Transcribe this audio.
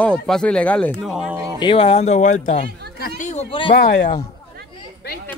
Oh, pasos ilegales. No. Iba dando vueltas. Castigo por eso. Vaya.